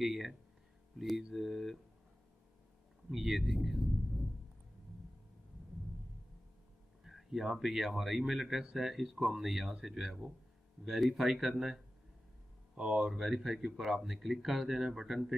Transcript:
गई है। प्लीज़ ये देखें, यहाँ पे ये हमारा ईमेल एड्रेस है, इसको हमने यहाँ से जो है वो वेरीफाई करना है और वेरीफाई के ऊपर आपने क्लिक कर देना है बटन पे।